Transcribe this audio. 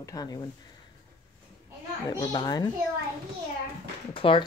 Tiny one that we're buying. Clark.